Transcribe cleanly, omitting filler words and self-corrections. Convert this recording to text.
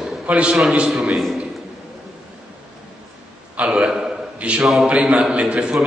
Quali sono gli strumenti? Allora, dicevamo prima le tre forme.